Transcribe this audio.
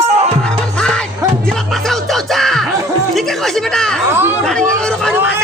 ভাই, যেলা পাছা উচ্চা উচ্চা। ঠিকই কইছি বেটা। গাড়ি ওরকম।